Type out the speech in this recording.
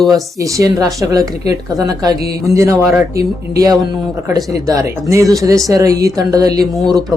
Asian ರಾಷ್ಟ್ರಗಳ cricket ಕದನಕ್ಕಾಗಿ ಮುಂದಿನ ವಾರ ಟೀಂ ಇಂಡಿಯಾವನ್ನು ಪ್ರಕಟಿಸಲಿದ್ದಾರೆ. 15 ಸದಸ್ಯರ ಈ ತಂಡದಲ್ಲಿ ಮೂವರು.